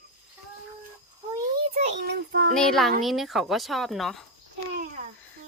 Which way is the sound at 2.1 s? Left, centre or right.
Right.